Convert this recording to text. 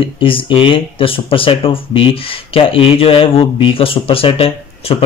Is A the superset of B, क्या ए जो है वो बी का सुपरसेट है?